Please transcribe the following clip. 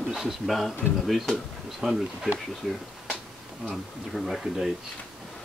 This is Mount in Levisa. There's hundreds of pictures here on different record dates.